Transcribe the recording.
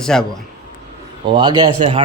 હિસાબ વાગ્યા છે.